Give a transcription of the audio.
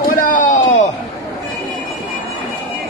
Uno.